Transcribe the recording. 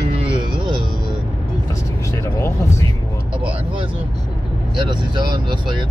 Das Ding steht aber auch auf 7 Uhr. Aber Einreise? Ja, das liegt daran, dass wir jetzt.